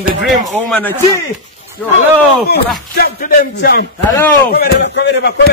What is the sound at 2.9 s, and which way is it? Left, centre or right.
A man's voice, left.